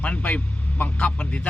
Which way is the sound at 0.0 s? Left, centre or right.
Left.